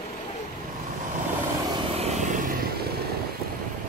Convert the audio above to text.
(no speech)